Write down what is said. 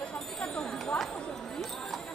Gentil quand on vous voit aujourd'hui.